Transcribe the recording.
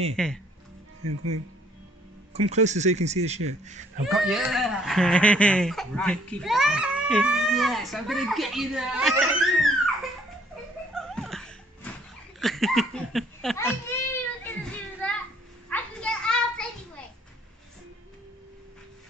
Here. Come closer so you can see the shirt. I've got you. Right, keep it that way. Yes, I'm going to get you now. I knew you were going to do that. I can get out anyway.